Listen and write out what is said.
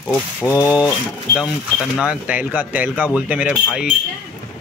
ओफो एकदम खतरनाक तहलका तहलका बोलते मेरे भाई।